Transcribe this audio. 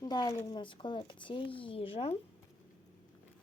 Далі в нас колекція їжа.